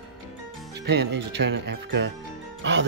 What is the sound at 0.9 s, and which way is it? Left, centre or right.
Speech, right.